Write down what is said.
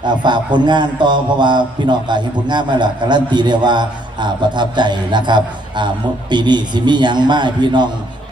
ฝากผลงานต่อเพราะว่าพี่น้องก็เห็นผลงานมาแล้วการันตีได้ว่าประทับใจนะครับ ปีนี้สิมีหยังมาให้พี่น้อง